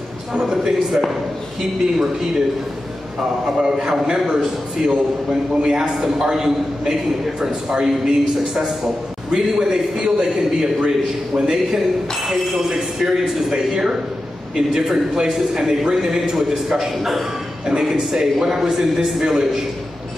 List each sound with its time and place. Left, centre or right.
0.3 s a man's voice: centre
3.7 s a man's voice: centre